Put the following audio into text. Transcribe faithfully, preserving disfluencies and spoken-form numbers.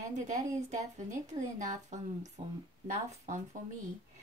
And that is definitely not fun for, not fun for me.